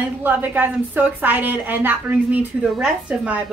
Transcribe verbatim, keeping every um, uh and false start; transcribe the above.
I love it, guys. I'm so excited. And that brings me to the rest of my